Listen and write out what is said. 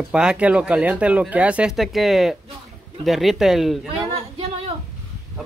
Pasa que lo caliente lo que hace es que derrite el... Ya no yo.